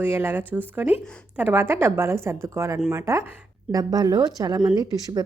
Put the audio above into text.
పోయేలాగా చూసుకొని తర్వాత డబ్బాలకు సర్దుకోవాలన్నమాట. డబ్బాలో చాలామంది టిష్యూ పేపర్.